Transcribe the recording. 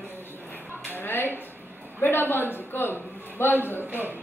Alright? Brother Bonzi, come. Bonzo, come.